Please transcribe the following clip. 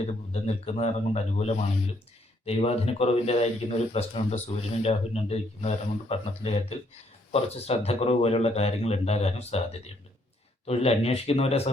ബുധൻ നിൽക്കുന്ന കാരണം കൊണ്ട് അനുകൂലമാണെങ്കിലും ദൈവാധീനക്കുറവിന്റേതായിരിക്കുന്ന ഒരു പ്രശ്നമുണ്ട്. സൂര്യനും രാഹുവിനും രണ്ട് നിൽക്കുന്ന കാരണം കൊണ്ട് പഠനത്തിന്റെ കാര്യത്തിൽ കുറച്ച് ശ്രദ്ധക്കുറവ് പോലെയുള്ള കാര്യങ്ങൾ ഉണ്ടാകാനും സാധ്യതയുണ്ട്. തൊഴിൽ അന്വേഷിക്കുന്നവരെ.